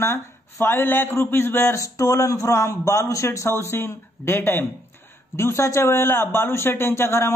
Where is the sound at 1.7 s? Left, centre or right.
Left.